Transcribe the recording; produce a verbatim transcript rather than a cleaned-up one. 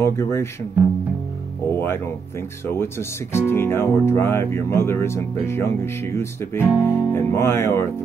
Inauguration. Oh, I don't think so. It's a sixteen-hour drive. Your mother isn't as young as she used to be, and my arthritis.